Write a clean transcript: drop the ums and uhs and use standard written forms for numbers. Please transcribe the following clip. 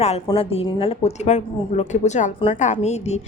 আলপনা দিইনি, নাহলে প্রতিবার লক্ষ্মী পুজোর আলপনাটা আমিই দিই।